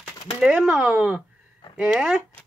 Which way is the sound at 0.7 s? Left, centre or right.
Right.